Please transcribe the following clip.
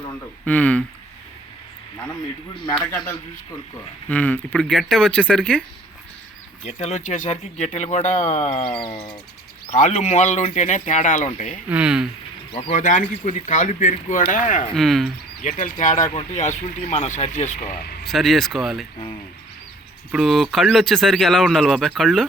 ఉండవు. మనం ఇటు కూడా మెడగడ్డలు చూసి కొనుక్కోవాలి. ఇప్పుడు గెట్ట వచ్చేసరికి? గిట్టెలు వచ్చేసరికి గిట్టెలు కూడా కాళ్ళు మూలలు ఉంటేనే తేడాలు ఉంటాయి. ఒక్కో దానికి కొద్ది కాళ్ళు పెరిగి కూడా గిట్టెలు తేడాగా ఉంటాయి. అసుంటి మనం సరి చేసుకోవాలి. సరి చేసుకోవాలి. ఇప్పుడు కళ్ళు వచ్చేసరికి ఎలా ఉండాలి బాబాయ్ కళ్ళు?